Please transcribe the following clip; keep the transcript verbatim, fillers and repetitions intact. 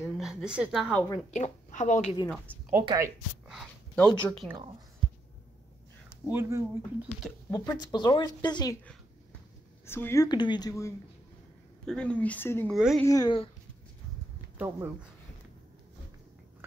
This is not how we're, you know, how about I'll give you an office? Okay. No jerking off. What about we can just, well, principal's always busy. So what you're gonna be doing, you're gonna be sitting right here. Don't move.